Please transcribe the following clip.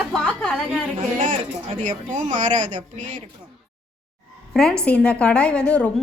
பார்க்க அழகா இருக்கு. நல்லா இருக்கும். அது எப்பவும் மாறாது, அப்படியே இருக்கும். ஃப்ரெண்ட்ஸ், இந்த கடாய் வந்து ரொம்ப